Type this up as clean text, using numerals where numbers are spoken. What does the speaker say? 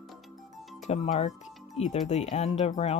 to mark either the end of round